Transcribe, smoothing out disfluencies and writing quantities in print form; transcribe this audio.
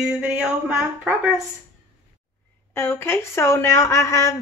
Video of my progress. Okay, so now I have